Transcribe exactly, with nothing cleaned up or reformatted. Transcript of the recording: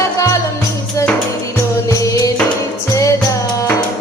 కాలం నీ సన్నిధిలోనే నిలిచేదా.